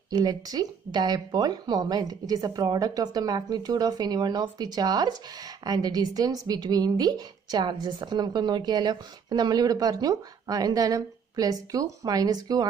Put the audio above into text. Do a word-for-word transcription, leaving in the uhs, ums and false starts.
Electric dipole moment. It is a product of the magnitude of any one of the charge and the distance between the charges. അപ്പം നമുക്ക് നോക്കിയാലോ? അപ്പം നമ്മളിവിടെ പറഞ്ഞു, എന്താണ്? Plus Q minus Q.